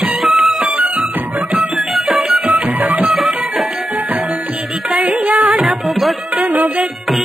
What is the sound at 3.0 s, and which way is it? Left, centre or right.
Music, centre.